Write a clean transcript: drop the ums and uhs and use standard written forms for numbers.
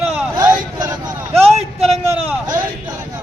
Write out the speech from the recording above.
Jai Telangana.